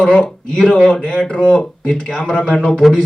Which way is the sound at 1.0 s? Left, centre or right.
Left.